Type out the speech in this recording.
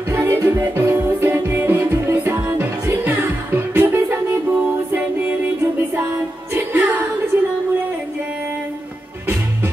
Kha ri dube buse ndi ri dubisani. Dubisani buse ndi ri dubisani. Ndi shela mulenzhe.